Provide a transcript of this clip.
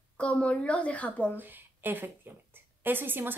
Como los de Japón. Efectivamente. Eso hicimos.